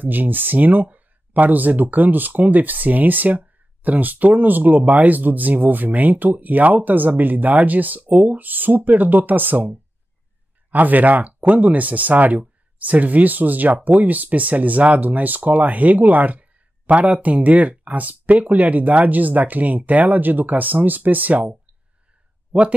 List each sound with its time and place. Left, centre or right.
0.0 s speech: right
10.7 s speech: right
22.5 s speech: right